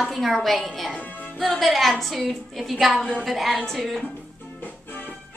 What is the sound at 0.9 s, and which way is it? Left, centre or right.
Speech, left.